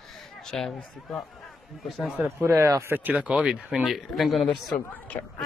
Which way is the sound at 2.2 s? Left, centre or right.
Right.